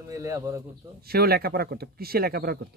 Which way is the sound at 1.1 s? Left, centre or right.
Right.